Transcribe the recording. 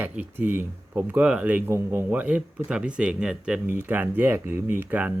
กอีกที ผมก็เลยงงๆว่าเอ๊ะพุทธาภิเษกเนี่ยจะมีการแยกหรือมีการ